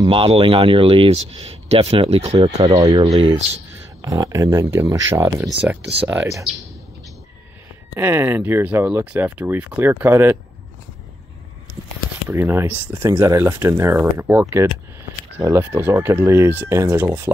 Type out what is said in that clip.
Mottling on your leaves, definitely clear cut all your leaves, and then give them a shot of insecticide. And here's how it looks after we've clear cut it. It's pretty nice. The things that I left in there are an orchid. So I left those orchid leaves, and there's a little